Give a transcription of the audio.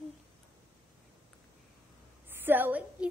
So